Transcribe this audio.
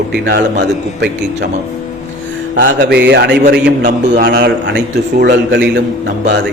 கொட்டினாலும் அது குப்பைக்கு சமம். ஆகவே அனைவரையும் நம்பு, ஆனால் அனைத்து சூழல்களிலும் நம்பாதே.